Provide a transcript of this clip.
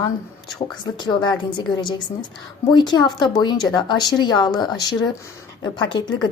Çok hızlı kilo verdiğinizi göreceksiniz. Bu 2 hafta boyunca da aşırı yağlı, aşırı paketli